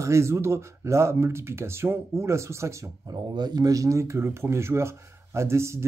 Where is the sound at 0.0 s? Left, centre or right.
Right.